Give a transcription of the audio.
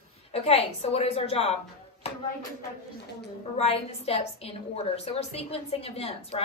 Okay, so what is our job? To write the steps in order. We're writing the steps in order. So we're sequencing events, right?